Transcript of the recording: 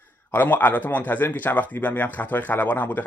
حالا ما البته منتظریم که چند وقتی دیگه بیان بگن خطای خلبان هم بوده.